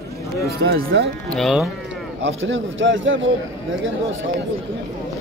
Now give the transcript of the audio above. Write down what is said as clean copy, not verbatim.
Гуфтааст? 7.5 гуфтааст, мо мегем бо савдо кунем.